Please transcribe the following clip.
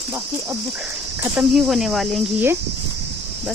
बाकी अब ख़त्म ही होने वाले हैं घी ये। बस।